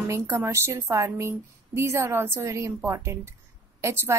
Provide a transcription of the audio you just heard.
Commercial farming, these are also very important. HY.